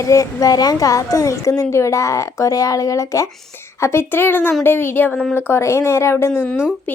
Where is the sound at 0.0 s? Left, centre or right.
Left.